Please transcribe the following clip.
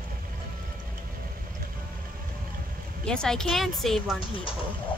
Yes, I can save on people.